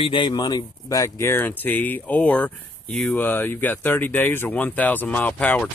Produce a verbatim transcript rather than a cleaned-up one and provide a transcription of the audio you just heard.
Three-day money back guarantee, or you, uh, you've got thirty days or one thousand mile power.